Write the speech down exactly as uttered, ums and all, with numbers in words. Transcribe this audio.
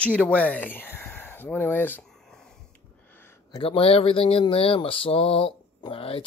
Cheat away. So anyways, I got my everything in there, my salt. I